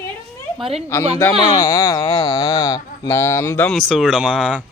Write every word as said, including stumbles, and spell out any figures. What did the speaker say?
మరి అందమా నా అందం చూడమా.